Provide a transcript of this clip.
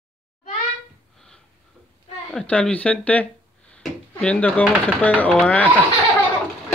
Ahí está el Vicente viendo cómo se juega. Oh, ah.